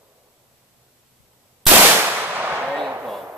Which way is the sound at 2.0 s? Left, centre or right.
Right.